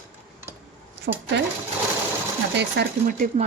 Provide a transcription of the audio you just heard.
फुगतोय. आता एकसारखी मी टीप.